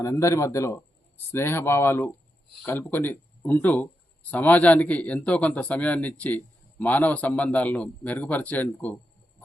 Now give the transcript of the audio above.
మనందరి మధ్యలో స్నేహభావాలు కలుపుకొని ఉంటూ సమాజానికి ఎంతో కొంత సమయాన్ని ఇచ్చి మానవ సంబంధాలను మెరుగుపరిచేందుకు.